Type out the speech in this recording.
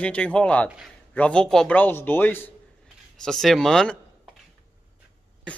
Gente é enrolado. Já vou cobrar os dois essa semana.